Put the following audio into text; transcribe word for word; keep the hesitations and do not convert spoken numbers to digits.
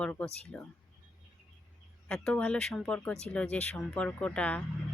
ছিল, এত ভালো সম্পর্ক ছিল যে সম্পর্কটা।